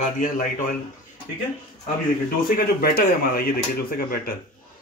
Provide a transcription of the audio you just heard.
दिया light oil, ठीक है। अब ये देखिए डोसे का जो बैटर है हमारा, ये देखिए डोसे का बैटर।